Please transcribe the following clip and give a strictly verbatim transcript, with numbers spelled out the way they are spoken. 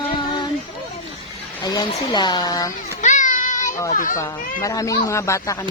Ayan sila. O, di ba? Maraming mga bata kami.